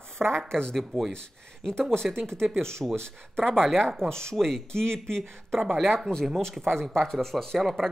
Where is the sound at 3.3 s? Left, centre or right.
Centre.